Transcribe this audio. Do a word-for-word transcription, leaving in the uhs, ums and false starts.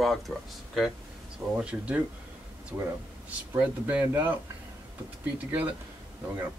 Frog thrust, okay? So what I want you to do is we're gonna spread the band out, put the feet together, then we're gonna